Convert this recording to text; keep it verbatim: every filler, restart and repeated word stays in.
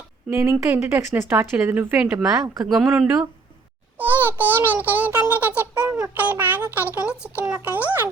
నేను ఇంకా introduction start చేయలేదు, నువ్వేంటమ్మా ఒక గమ్మునుండు. ఏదైతే ఏమైంది కానీ తొందరగా చెప్పు. ముక్కలు బాగా కడుక్కొని చికెన్ ముక్కల్ని.